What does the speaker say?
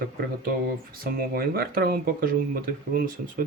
Приготував самого інвертора, вам покажу модифіковану синусоїду.